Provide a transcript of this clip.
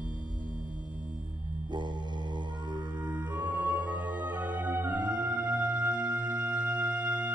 (no speech)